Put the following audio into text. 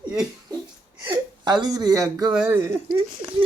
அழுகிறியா? அங்க வேறு.